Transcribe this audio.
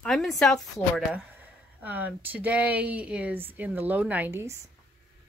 I'm in South Florida. Today is in the low 90s.